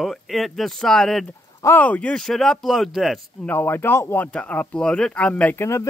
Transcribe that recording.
It decided, oh, you should upload this. No, I don't want to upload it. I'm making a